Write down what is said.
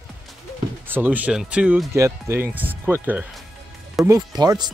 Solution 2, get things quicker. Remove parts.